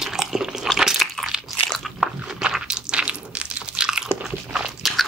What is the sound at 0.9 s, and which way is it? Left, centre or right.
Crunch, centre.